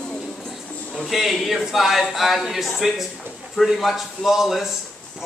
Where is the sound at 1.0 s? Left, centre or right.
Centre.